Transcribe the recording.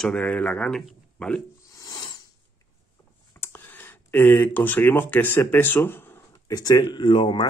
De laganes, ¿vale? Conseguimos que ese peso esté lo más